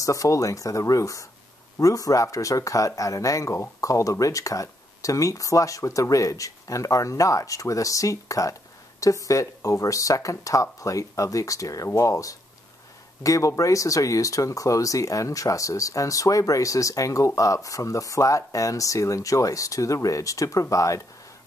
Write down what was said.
The full length of the roof. Roof rafters are cut at an angle, called a ridge cut, to meet flush with the ridge, and are notched with a seat cut to fit over second top plate of the exterior walls. Gable braces are used to enclose the end trusses, and sway braces angle up from the flat end ceiling joist to the ridge to provide